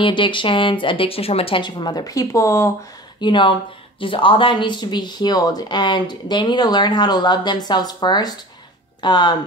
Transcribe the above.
Addictions, addictions from attention from other people, you know, just all that needs to be healed. And they need to learn how to love themselves first.